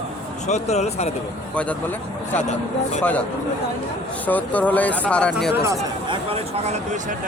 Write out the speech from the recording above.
70 হলে ছাড়ে দেবো। কয় দাঁত বলে? 4 দাঁত। 6 দাঁত। 70 হলে সারার নিয়ত আছে। একবারে সকালে দুই সেট।